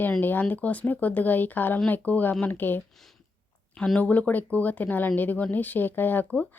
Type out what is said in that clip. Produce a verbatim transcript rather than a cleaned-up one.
అండి. అందుకోసమే కొద్దిగా ఈ కాలంలో ఎక్కువగా మనకి నువ్వులు కూడా ఎక్కువగా తినాలండి. ఇదిగోండి షేకాయ ఆకు.